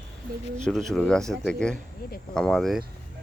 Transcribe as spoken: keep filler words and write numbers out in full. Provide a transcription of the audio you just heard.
ছোটো ছোটো গাছের থেকে আমাদের।